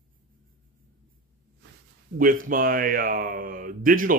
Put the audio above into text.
With my digital